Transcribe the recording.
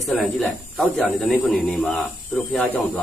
အစ္စလာမ်ကြည့်လိုက်၊ သောကြာနေ့ တနင်္ဂနွေနေ့မှာ သူတို့ဘုရားကျောင်းသွား။